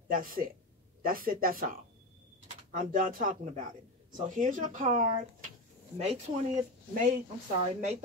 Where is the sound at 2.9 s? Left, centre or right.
Right.